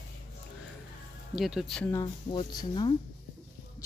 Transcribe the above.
Где тут цена? Вот цена.